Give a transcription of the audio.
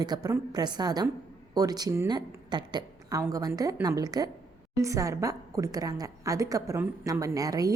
அதுக்கப்புறம் பிரசாதம் ஒரு சின்ன தட்டு அவங்க வந்து நம்மளுக்கு சார்பாக கொடுக்குறாங்க. அதுக்கப்புறம் நம்ம நிறைய.